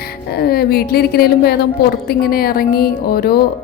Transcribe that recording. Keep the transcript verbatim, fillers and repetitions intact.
വീട്ടിലിരിക്കുന്നതിലും ഭേദം പുറത്തിങ്ങനെ ഇറങ്ങി ഓരോ.